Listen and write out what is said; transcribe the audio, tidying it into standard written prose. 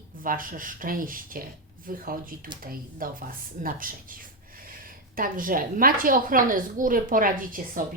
Wasze szczęście wychodzi tutaj do Was naprzeciw. Także macie ochronę z góry, poradzicie sobie.